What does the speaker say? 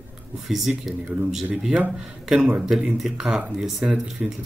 و physique، يعني علوم تجريبية. كان معدل الانتقاء ديال سنة.